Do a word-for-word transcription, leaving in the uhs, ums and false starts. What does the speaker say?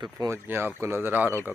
पे पहुंच गए, आपको नज़र आ रहा होगा।